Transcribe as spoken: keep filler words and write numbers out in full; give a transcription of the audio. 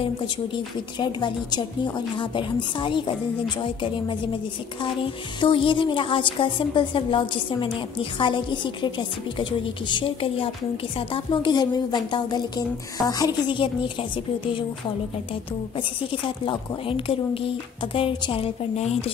Kachori with red वाली चटनी और यहाँ पर हम सारी कज़न्स एंजॉय करें, मज़े मज़े से खा रहे हैं। तो ये था मेरा आज का सिंपल सा व्लॉग जिसमें मैंने अपनी खाला की सीक्रेट रेसिपी कचौरी की शेयर करी आप लोगों के साथ। आप लोगों के घर में भी बनता होगा, लेकिन हर किसी की अपनी एक रेसिपी होती है जो वो फॉलो करता है। तो बस इसी के साथ व्लॉग को एंड करूँगी। अगर चैनल पर नए हैं तो।